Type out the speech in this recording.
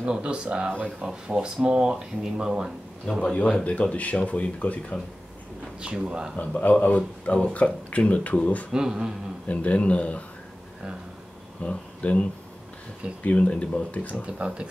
No, those are what you call for small animal one. No, but you all have to got the shell for him because he can't chew. But I will cut, trim the tooth, and then give him the antibiotics. Antibiotics.